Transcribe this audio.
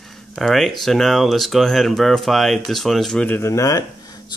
Alright, so now let's go ahead and verify if this phone is rooted or not. Let's